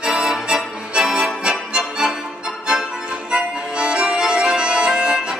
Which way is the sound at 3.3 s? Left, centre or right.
Centre.